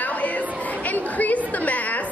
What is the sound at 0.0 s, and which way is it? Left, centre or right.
Chatter, left.